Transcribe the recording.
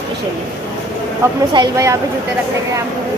चलिए अपने साहिल भाई यहाँ पे जूते रखने के काम।